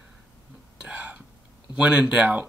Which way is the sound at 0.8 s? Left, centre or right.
Centre.